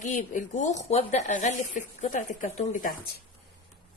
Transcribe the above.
أجيب الجوخ وابدا اغلف في قطعه الكرتون بتاعتي.